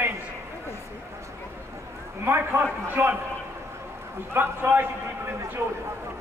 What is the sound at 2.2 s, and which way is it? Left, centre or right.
Speech, right.